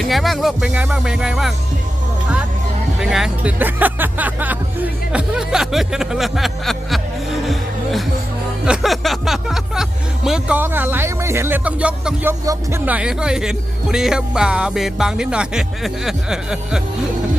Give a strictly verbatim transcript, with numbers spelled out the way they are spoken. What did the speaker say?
เป็นไงบ้างลูกเป็นไงบ้างเป็นไงบ้าง เป็นไงติด ไม่เห็นอะไร มือกลองอ่ะไหลไม่เห็นเลยต้องยกต้องยกยกขึ้นหน่อยก็เห็นพอดีครับอ่าเบสบังนิดหน่อย